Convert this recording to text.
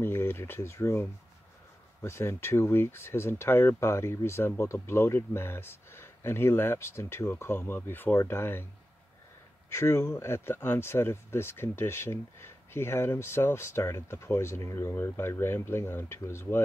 Permeated his room. Within 2 weeks, his entire body resembled a bloated mass, and he lapsed into a coma before dying. True, at the onset of this condition, he had himself started the poisoning rumor by rambling on to his wife.